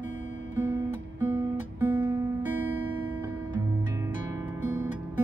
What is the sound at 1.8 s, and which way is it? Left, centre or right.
Music, centre.